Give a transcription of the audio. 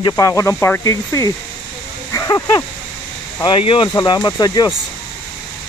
Nyo pa ako ng parking fee. Ayun, salamat sa Diyos.